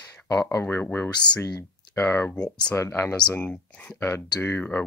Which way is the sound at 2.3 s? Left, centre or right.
Centre.